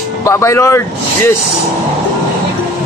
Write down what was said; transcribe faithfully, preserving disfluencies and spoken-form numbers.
Bye-bye, Lord. Yes.